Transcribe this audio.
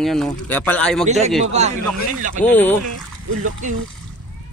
Yan oh. Kaya pala ayaw mag-drag eh. Mo ba? Oo. Laki oh.